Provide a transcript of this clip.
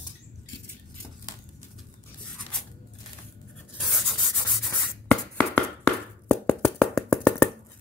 (no speech)